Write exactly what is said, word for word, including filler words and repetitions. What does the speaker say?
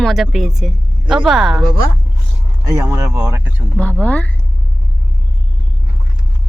মজা পেয়েছে। বাবা। বাবা, এই আমার আর বাবার একটা ছবি। বাবা।